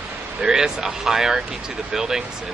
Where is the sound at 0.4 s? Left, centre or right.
Centre.